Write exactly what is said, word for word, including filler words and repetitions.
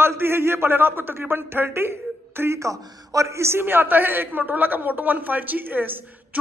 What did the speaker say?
है, ये पड़ेगा आपको तकरीबन थर्टी थ्री का। और इसी में आता है एक मोटोरोला का Moto one five G S.